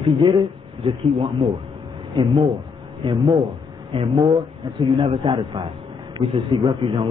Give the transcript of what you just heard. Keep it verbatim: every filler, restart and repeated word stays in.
If you get it, just keep wanting more and more and more and more until you're never satisfied. We should seek refuge in